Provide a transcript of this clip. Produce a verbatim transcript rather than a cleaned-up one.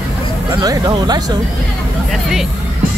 I know, ain't the whole light show. That's it.